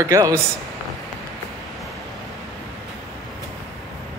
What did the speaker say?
It goes.